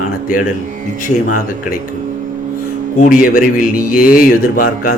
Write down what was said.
தேடல் நிச்சயமாக கிடைக்கும். கூடிய விரைவில் நீயே எதிர்பார்க்காத.